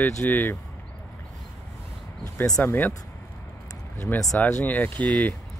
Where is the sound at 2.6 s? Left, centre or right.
Left.